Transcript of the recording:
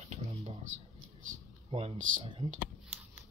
Do an unboxing of these. 1 second.